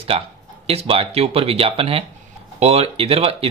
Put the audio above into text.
इस भाग के ऊपर विज्ञापन है और इधर।